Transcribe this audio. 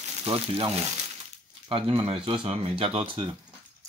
不要体谅我，怕你们说什么每家都吃。